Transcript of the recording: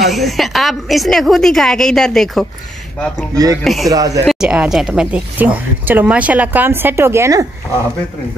आप इसने खुद ही कहा कि इधर देखो। ये किस तरह है? आ जाए तो मैं देखती हूँ। चलो माशाल्लाह काम सेट हो गया ना। हाँ, बेहतरीन।